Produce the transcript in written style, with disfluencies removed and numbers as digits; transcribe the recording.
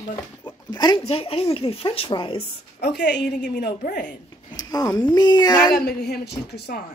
I didn't even get any French fries. Okay, and you didn't give me no bread. Oh man. Now I got to make a ham and cheese croissant.